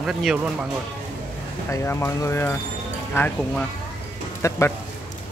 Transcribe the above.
Rất nhiều luôn mọi người. Thấy mọi người ai cũng tất bật.